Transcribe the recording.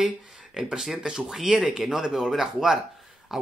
El presidente sugiere que no debe volver a jugar.